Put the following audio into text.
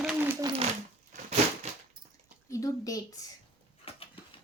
ಇದು ಡೇಟ್ಸ್.